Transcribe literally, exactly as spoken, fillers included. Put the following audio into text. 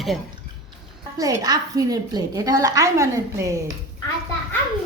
Plate আফরিনের plate, এটা হলো আইমানের plate.